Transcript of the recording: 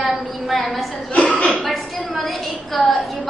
I am doing my MS as well, but still मुझे एक ये।